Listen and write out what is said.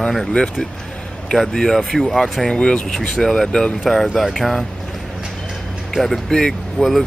Lifted. Got the fuel octane wheels, which we sell at dubsandtires.com. Got the big, what looks